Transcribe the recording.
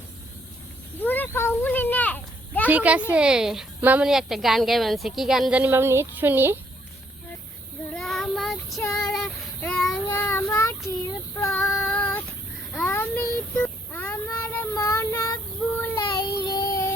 জোরে কও নে। ঠিক আছে। মামনি একটা গান গাইবেন, কি গান জানি মামনি শুনি। গ্রাম ছাড়া রাঙা মাটির পথ, আমি তো আমার মন বুলাই রে।